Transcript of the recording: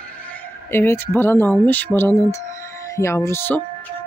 Evet, Baran almış. Baran'ın yavrusu.